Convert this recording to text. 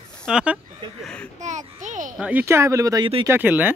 हाँ, ये क्या है पहले बताइए तो, ये क्या खेल रहे हैं?